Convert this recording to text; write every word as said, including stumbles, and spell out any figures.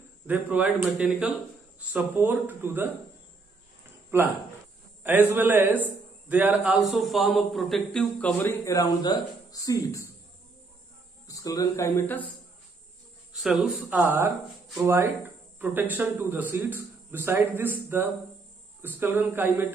They provide mechanical support to the plant, as well as they are also form a protective covering around the seeds. Sclerenchymatous cells are provide protection to the seeds. Besides this, the sclerenchymatous